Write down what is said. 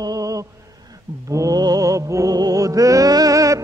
Бо буде.